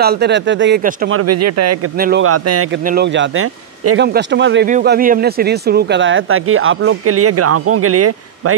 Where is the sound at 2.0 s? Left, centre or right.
Right.